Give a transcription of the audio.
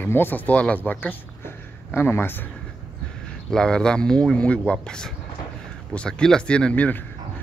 Hermosas todas las vacas. Ah, nomás. La verdad, muy, muy guapas. Pues aquí las tienen, miren.